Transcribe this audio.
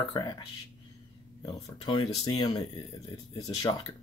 Crash. You know, for Tony to see him, it's a shocker.